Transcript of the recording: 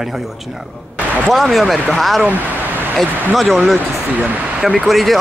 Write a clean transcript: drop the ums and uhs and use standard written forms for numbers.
Ha jól csinálod. A Valami Amerika 3 egy nagyon lötyi film. Amikor így.